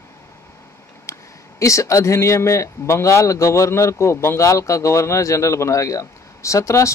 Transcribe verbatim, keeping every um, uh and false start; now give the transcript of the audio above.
इस अधिनियम में बंगाल गवर्नर को बंगाल का गवर्नर जनरल बनाया गया। सत्रह।